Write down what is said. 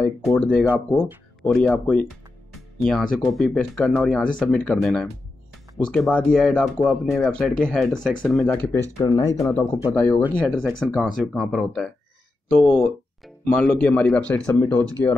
एक कोड देगा आपको और ये आपको यहाँ से कॉपी पेस्ट करना और यहाँ से सबमिट कर देना है। उसके बाद ये ऐड आपको अपने वेबसाइट के हेडर सेक्शन में जाके पेस्ट करना है। इतना तो आपको पता ही होगा कि हेडर सेक्शन कहाँ से कहाँ पर होता है। तो मान लो कि हमारी वेबसाइट सबमिट हो चुकी है और